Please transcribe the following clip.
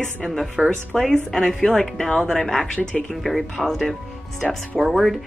In the first place, and I feel like now that I'm actually taking very positive steps forward.